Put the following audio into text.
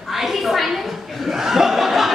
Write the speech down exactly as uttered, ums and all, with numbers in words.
I Please find it.